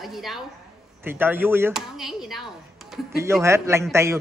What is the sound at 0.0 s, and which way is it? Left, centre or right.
A man's voice, centre.